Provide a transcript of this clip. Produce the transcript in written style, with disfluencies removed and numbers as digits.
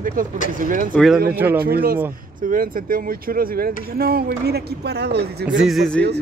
Pendejos porque se hubieran sentido muy Hubieran hecho lo chulos, mismo. Se hubieran sentido muy chulos y hubieran dicho: "No, güey, mira aquí parados". Y se hubieran partido.